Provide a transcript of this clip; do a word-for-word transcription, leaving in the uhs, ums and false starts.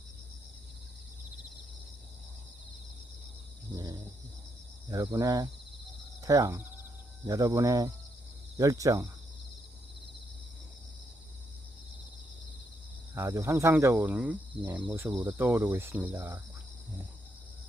예, 여러분의 태양, 여러분의 열정, 아주 환상적인 예, 모습으로 떠오르고 있습니다. 예.